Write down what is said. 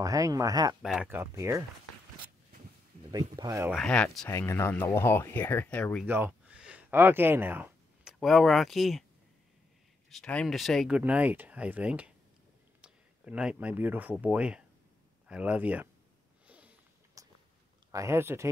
I'll hang my hat back up here. The big pile of hats hanging on the wall here. There we go. Okay, now. Well, Rocky, it's time to say goodnight, I think. Good night, my beautiful boy. I love you. I hesitate.